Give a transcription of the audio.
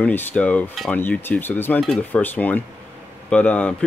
Stove on YouTube, so this might be the first one. But pretty